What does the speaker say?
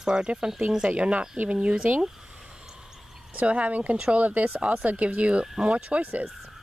for different things that you're not even using. So having control of this also gives you more choices.